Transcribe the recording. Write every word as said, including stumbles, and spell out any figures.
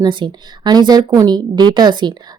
नसेल आणि जर कोणी देत असेल.